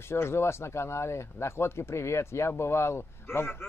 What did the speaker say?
Все, жду вас на канале. Находки привет. Я бывал. Да.